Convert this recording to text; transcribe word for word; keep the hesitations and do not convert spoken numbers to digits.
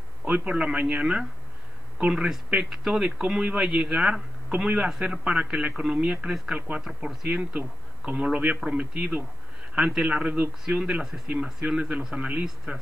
Hoy por la mañana con respecto de cómo iba a llegar, cómo iba a hacer para que la economía crezca al cuatro por ciento, como lo había prometido, ante la reducción de las estimaciones de los analistas.